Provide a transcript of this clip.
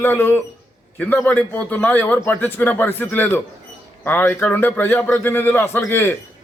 పిల్లలు కింద పడిపోతున్నా ఎవరు పట్టించుకునే పరిస్థితి లేదు. ఇక్కడ ఉండే ప్రజాప్రతినిధులు అసలుకి.